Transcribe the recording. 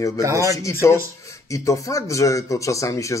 Niodległości. Tak, I to fakt, że to czasami się